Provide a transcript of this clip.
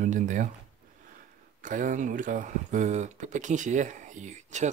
존재인데요. 과연 우리가 그 백패킹 시에 이 체어.